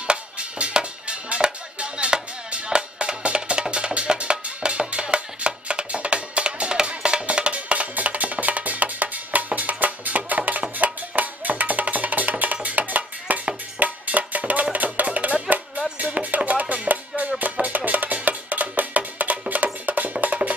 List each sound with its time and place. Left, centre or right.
0.0 s music: right